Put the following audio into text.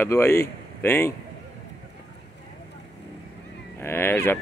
Aí? Tem? É, já.